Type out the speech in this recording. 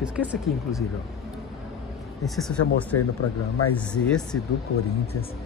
Que esse aqui, inclusive, ó. Nem sei se eu já mostrei no programa, mas esse do Corinthians.